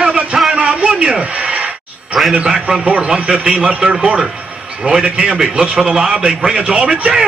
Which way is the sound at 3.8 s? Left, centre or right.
Centre.